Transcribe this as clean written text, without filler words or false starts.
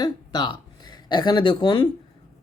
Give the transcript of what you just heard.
তা। এখানে দেখুন।